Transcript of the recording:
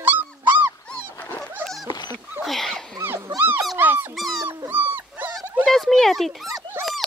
Mitäs mietit?